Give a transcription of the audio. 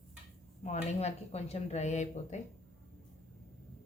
Morning వరకు కొంచెం dry అయిపోతాయి.